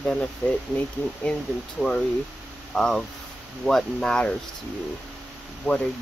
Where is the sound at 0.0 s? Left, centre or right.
Centre.